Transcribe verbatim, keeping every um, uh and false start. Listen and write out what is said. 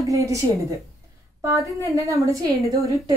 Regulate ചെയ്യേണ്ടത്. അപ്പോൾ ആദ്യം തന്നെ നമ്മൾ ചെയ്യേണ്ടത് ഒരു